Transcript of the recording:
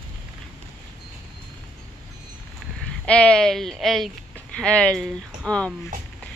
El.